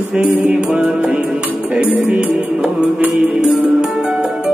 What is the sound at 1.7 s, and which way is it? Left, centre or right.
Music, right.